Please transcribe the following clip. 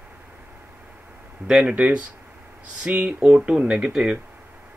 Then it is CO2 negative.